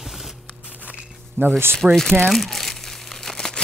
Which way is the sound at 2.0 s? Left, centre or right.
Centre.